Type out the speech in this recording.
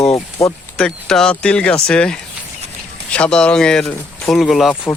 তো প্রত্যেকটা তিল গাছে সাদা রঙের ফুলগুলা।